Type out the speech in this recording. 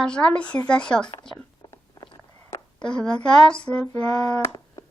Uważamy się za siostrę. To chyba każdy wie.